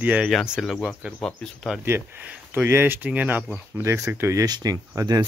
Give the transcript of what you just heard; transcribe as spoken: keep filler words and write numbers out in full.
दिया है, यहाँ से लगवा कर वापस उतार दिया है। तो ये स्ट्रिंग है ना, आपको देख सकते हो, ये स्ट्रिंग।